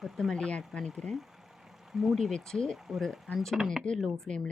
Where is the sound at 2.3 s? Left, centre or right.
Centre.